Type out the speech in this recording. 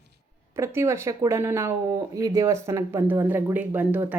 ಪ್ರತಿ ವರ್ಷ ಕೂಡ ನಾವು ಈ ದೇವಸ್ಥಾನಕ್ಕೆ ಬಂದು, ಅಂದರೆ ಗುಡಿಗೆ ಬಂದು.